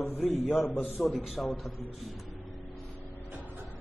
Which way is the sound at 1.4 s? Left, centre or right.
Centre.